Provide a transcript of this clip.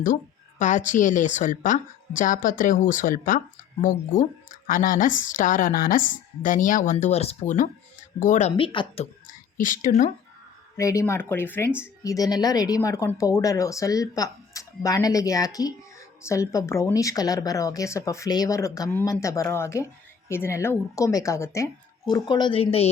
ಪಾಚಿ ಎಲೆ ಸ್ವಲ್ಪ, ಜಾಪತ್ರೆ ಹೂ ಸ್ವಲ್ಪ, ಮೊಗ್ಗು, ಅನಾನಸ್, ಸ್ಟಾರ್ ಅನಾನಸ್, ಧನಿಯಾ 1.5 ಸ್ಪೂನು, ಗೋಡಂಬಿ 10. ಇಷ್ಟನ್ನು ರೆಡಿ ಮಾಡ್ಕೊಳ್ಳಿ ಫ್ರೆಂಡ್ಸ್. ಇದನ್ನೆಲ್ಲ ರೆಡಿ ಮಾಡ್ಕೊಂಡು ಪೌಡರು ಸ್ವಲ್ಪ ಬಾಣಲೆಗೆ ಹಾಕಿ ಸ್ವಲ್ಪ ಬ್ರೌನಿಷ್ ಕಲರ್ ಬರೋ ಹಾಗೆ, ಸ್ವಲ್ಪ ಫ್ಲೇವರ್ ಗಮ್ಮಂತ ಬರೋ ಹಾಗೆ ಇದನ್ನೆಲ್ಲ ಹುರ್ಕೊಬೇಕಾಗುತ್ತೆ. ಹುರ್ಕೊಳ್ಳೋದ್ರಿಂದ.